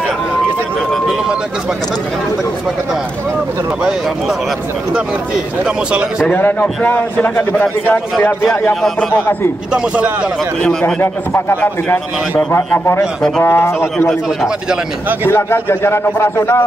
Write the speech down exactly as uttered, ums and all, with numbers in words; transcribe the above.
Belum ada kesepakatan, jangan kita kesepakatan. Baik, kita, kita mengerti. Kita mau salat. Jajaran operasional silakan diperhatikan pihak-pihak yang memprovokasi. Kita mau salat di jalan. Sudah ada kesepakatan dengan Bapak Kapolres, Bapak Wakil Wali Kota. Di jalan ini. Silakan jajaran operasional.